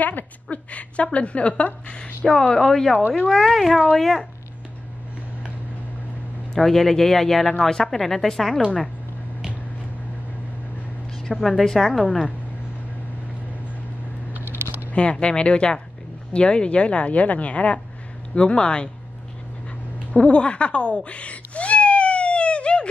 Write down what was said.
Khác để sắp lên nữa. Trời ơi, giỏi quá thôi á. Rồi vậy là giờ là ngồi sắp cái này lên tới sáng luôn nè. Sắp lên tới sáng luôn nè. Nè, đây mẹ đưa cho. Giới là ngã đó. Đúng rồi. Wow. Yeah, you.